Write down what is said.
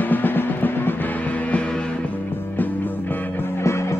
(no speech)